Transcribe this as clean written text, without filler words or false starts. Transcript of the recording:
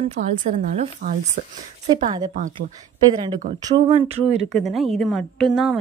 Falls இருந்தாலும் falls. So இப்போ அதை பார்க்கலாம். இப்போ இது ரெண்டுக்கும் true and true இருக்குதுன்னா இது மட்டும்தான்.